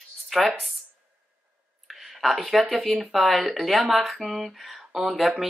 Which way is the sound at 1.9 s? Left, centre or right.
Centre.